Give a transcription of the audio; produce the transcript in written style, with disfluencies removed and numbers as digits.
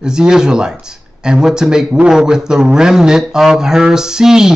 Is the Israelites, and went to make war with the remnant of her seed.